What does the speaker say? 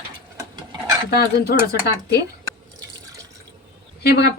आता अजून थोडंसं टाकते. हे बघा.